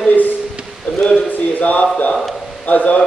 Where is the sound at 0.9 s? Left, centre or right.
Left.